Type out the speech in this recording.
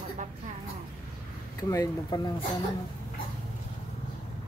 10ខាង ក្មេងប៉ុណ្ណឹងសិន។